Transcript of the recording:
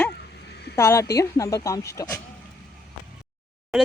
தாலாட்டையும் நம்ம காமிச்சிட்டோம்.